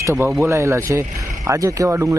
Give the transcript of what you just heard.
ભાવ બોલાયેલા છે. આજે કેવા ડુંગળી?